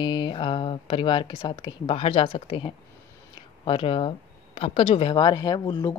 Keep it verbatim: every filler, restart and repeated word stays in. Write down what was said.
परिवार के साथ कहीं बाहर जा सकते हैं और आपका जो व्यवहार है वो लोगों।